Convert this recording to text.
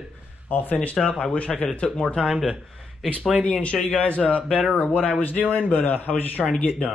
All finished up. I wish I could have took more time to explain to you and show you guys better of what I was doing, but I was just trying to get done.